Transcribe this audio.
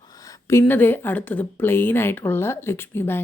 പിന്നെ ദേ അടുത്തത് പ്ലെയിൻ ആയിട്ടുള്ള ലക്ഷ്മി.